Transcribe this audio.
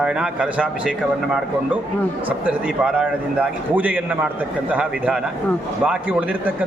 ಕಲಶಾಭಿಷೇಕವನ್ನು ಮಾಡಿಕೊಂಡು ಸಪ್ತಶತಿ ಪಾರಾಯಣದಿಂದಾಗಿ ಪೂಜೆಯನ್ನು ಮಾಡ್ತಕ್ಕಂತಹ ವಿಧಾನ. ಬಾಕಿ ಉಳಿದಿರ್ತಕ್ಕಂಥ.